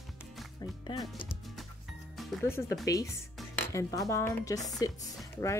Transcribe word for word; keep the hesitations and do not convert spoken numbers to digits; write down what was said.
Like that. So this is the base, and Bob-omb just sits right.